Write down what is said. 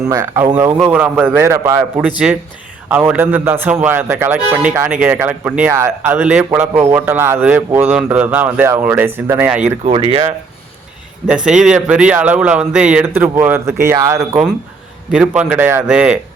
உண்மை. அவங்கவுங்க ஒரு 50 பேரை பிடிச்சி அவங்கள்ட்ட தசம் பாகத்தை கலெக்ட் பண்ணி காணிக்கையை கலெக்ட் பண்ணி அதிலே பொழப்ப ஓட்டலாம், அதுவே போதுன்றது தான் வந்து அவங்களுடைய சிந்தனையாக இருக்கு ஒழிய இந்த செய்தியை பெரிய அளவில் வந்து எடுத்துகிட்டு போகிறதுக்கு யாருக்கும் விருப்பம் கிடையாது.